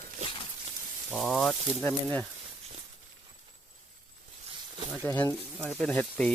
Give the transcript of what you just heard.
อ๋อกินได้ไหมเนี่ย น่าจะเป็นเห็ดปี